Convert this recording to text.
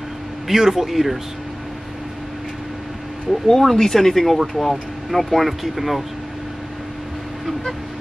Beautiful eaters. We'll release anything over 12. No point of keeping those.